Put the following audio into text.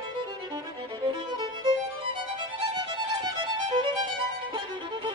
(no speech)